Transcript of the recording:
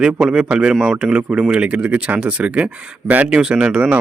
அதே போலவே பல்வேறு மாவட்டங்களுக்கு விடுமுறை அளிக்கிறதுக்கு சான்சஸ் இருக்குது. பேட் நியூஸ் என்னன்றதை நான்